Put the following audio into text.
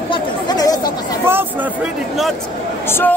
Fourth referee did not show.